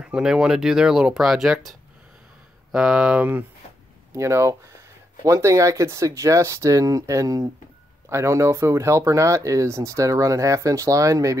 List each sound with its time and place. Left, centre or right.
0.0 s speech: centre
4.1 s speech: right